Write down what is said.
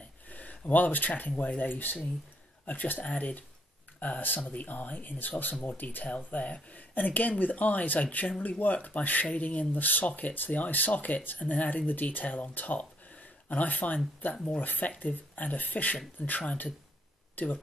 And while I was chatting away there, you see I've just added some of the eye in as well, some more detail there. And again, with eyes, I generally work by shading in the sockets, the eye sockets, and then adding the detail on top. And I find that more effective and efficient than trying to do a